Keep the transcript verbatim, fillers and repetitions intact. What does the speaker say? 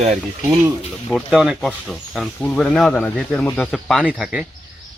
আর কি ফুল ভরতে অনেক কষ্ট, কারণ ফুল ভরে নেওয়া যায় না, যেহেতু এর মধ্যে হচ্ছে পানি থাকে।